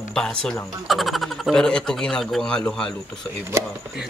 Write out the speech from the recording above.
Baso lang to. Pero ito ginagawang halo-halo to sa iba.